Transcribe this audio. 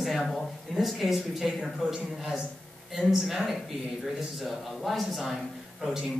Example, in this case, we've taken a protein that has enzymatic behavior. This is a lysozyme protein.